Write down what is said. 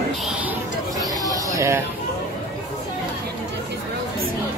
Yeah.